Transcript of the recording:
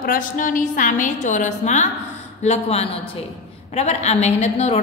પ્રશ્નની સામે ચોરસમાં લખવાનો છે, બરાબર? આ મહેનતનો.